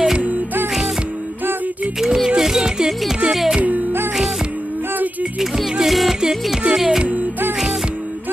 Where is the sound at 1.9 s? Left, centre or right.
Centre.